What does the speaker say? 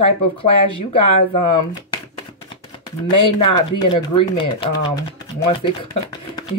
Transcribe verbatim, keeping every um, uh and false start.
Type of clash, you guys um may not be in agreement um once it